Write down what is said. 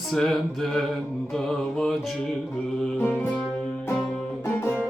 Senden davacıyım.